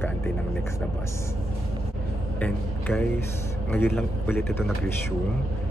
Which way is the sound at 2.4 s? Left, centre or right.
Centre.